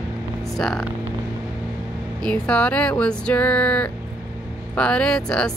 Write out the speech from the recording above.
Stop. You thought it was dirt, but it's a